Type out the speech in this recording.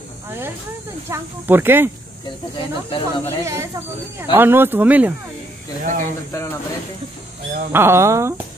A ver, pues, don Chanco. ¿Por qué? Que le está cayendo el pelo en la frente. Esa familia. Ah, no, es tu familia. Que le está cayendo el pelo en la frente. Ah.